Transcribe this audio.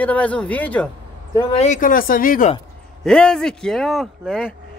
A mais um vídeo. Estamos aí com o nosso amigo Ezequiel, né?